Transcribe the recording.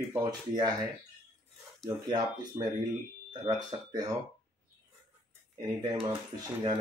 Pouch दिया है जो कि आप इसमें रील रख सकते हो। एनी टाइम आप फिशिंग जाने।